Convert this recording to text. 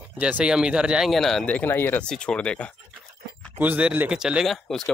जैसे ही हम इधर जाएंगे ना, देखना ये रस्सी छोड़ देगा, कुछ देर लेके चलेगा उसके।